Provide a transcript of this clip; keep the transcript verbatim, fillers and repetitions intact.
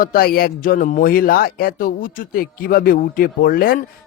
একজন মহিলা এত উঁচুতে কিভাবে উঠে পড়লেন?